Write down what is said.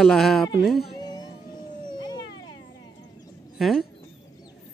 डाला है आपने? हैं?